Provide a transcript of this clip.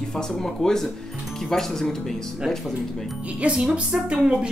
E faça alguma coisa que vai te trazer muito bem isso, vai te fazer muito bem. E assim, não precisa ter um